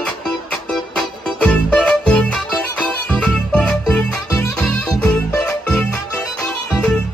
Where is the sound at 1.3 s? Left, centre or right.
Centre.